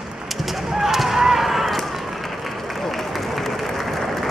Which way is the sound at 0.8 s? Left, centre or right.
Centre.